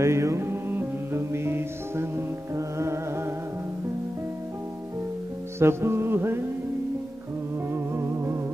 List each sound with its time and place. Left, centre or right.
0.0 s music: right
5.6 s music: right
7.7 s music: right